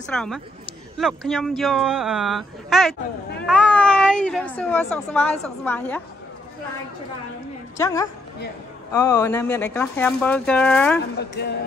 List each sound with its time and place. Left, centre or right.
0.1 s speech: centre
7.7 s a woman's voice: centre
11.1 s a woman's voice: left